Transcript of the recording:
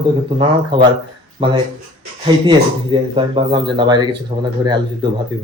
কিন্তু নানান খাবার মানে খাইতেই আছে, খাইতে আছে। তো আমি ভাবলাম যে না, বাইরে কিছু খাবো না, ঘরে আলু সিদ্ধ ভাতই।